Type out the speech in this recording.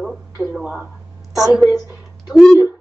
Que lo haga. Tal vez tú.